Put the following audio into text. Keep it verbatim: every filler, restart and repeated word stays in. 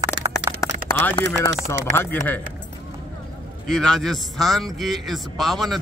आज ये मेरा सौभाग्य है कि राजस्थान की इस पावन।